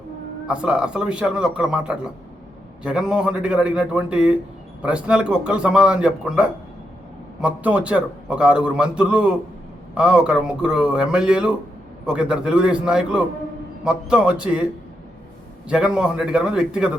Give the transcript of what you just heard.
అసలు విషయాల మీద ఒక్కళ్ళు మాట్లాడలే. జగన్మోహన్ రెడ్డి గారు అడిగినటువంటి ప్రశ్నలకు ఒక్కళ్ళు సమాధానం చెప్పకుండా మొత్తం వచ్చారు. ఒక 6 మంత్రులు, ఒక 3 ఎమ్మెల్యేలు, ఒక 2 తెలుగుదేశం నాయకులు మొత్తం వచ్చి జగన్మోహన్ రెడ్డి గారి మీద వ్యక్తిగత.